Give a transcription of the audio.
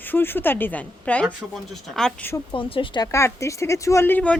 সুই সুতার ডিজাইন, প্রায় 850 টাকা। 850 টাকা, 38 থেকে 44।